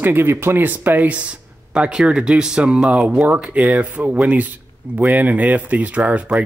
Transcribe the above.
It's going to give you plenty of space back here to do some work when and if these dryers break.